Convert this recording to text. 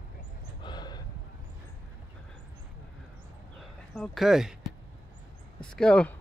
Okay, let's go.